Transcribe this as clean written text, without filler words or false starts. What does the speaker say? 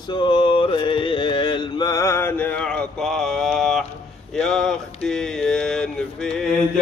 سور المانع طاح يا أختي في.